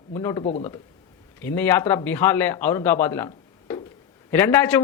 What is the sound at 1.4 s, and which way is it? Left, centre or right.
A man's voice, centre.